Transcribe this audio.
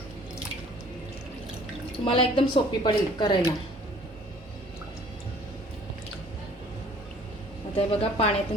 तुम्हाला एकदम सोपी पडेल करायला. आता हे बघा, पाण्यातून.